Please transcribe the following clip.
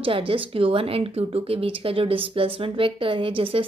Charges Q1 and Q2 के बीच का जो डिस्प्लेसमेंट वेक्टर है, जिसे